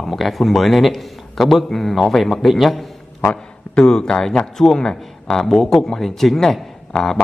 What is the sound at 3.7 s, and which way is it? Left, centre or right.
Speech, centre.